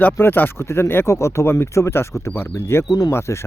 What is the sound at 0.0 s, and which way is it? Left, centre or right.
Speech, left.